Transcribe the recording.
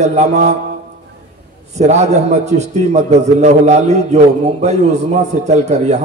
अल्लामा सिराज अहमद चिश्ती मद्दज़िल्लाहुल आली, जो मुंबई उज़्मा से चलकर यहाँ।